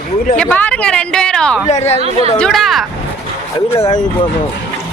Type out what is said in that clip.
இங்க பாருங்க ரெண்டு பேரும். ஜூடா. வீட்டில் கலந்து போகும்.